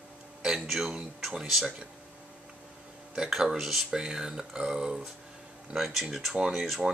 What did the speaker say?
and June 22nd. That covers a span of 19 to 20 is 1